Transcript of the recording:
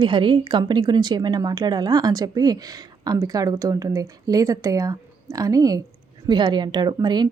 Vihari, company గురించి ఏమైనా మాట్లాడాలా అని చెప్పి అంబిక అడుగుతూ ఉంటుంది. లేదత్తయ్య అని విహారీ అంటాడు. మరి.